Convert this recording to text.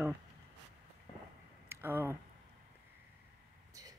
Oh.